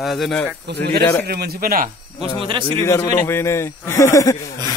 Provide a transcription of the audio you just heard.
जोंना लिडार सिग्रि मोनजोब्बाय ना बसुमतारिया सिग्रि मोनजोब्बाय। लिडारबो दंफैयो नै।